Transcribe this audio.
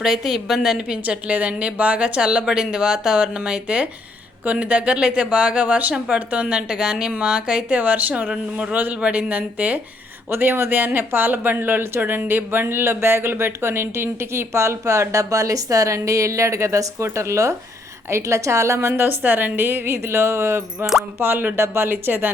ఇప్పుడైతే ఇబ్బంది అనిపించట్లేదండి. బాగా చల్లబడింది వాతావరణం అయితే. కొన్ని దగ్గరలో అయితే బాగా వర్షం పడుతుందంట, కానీ మాకైతే వర్షం 2-3 రోజులు పడింది అంతే. ఉదయం ఉదయాన్నే పాల బండ్లు చూడండి, బండ్లో బ్యాగులు పెట్టుకొని ఇంటింటికి పాలు డబ్బాలు ఇస్తారండి. వెళ్ళాడు కదా స్కూటర్లో. ఇట్లా చాలామంది వస్తారండి వీధిలో పాలు డబ్బాలు ఇచ్చేదానికి.